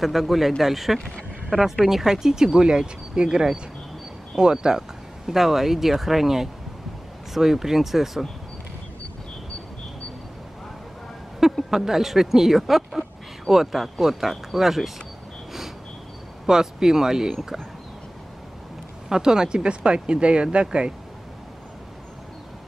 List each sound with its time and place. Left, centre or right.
0.0 s speech: centre
1.5 s speech: centre
1.9 s speech: centre
11.5 s speech: centre
16.4 s speech: centre
19.0 s speech: centre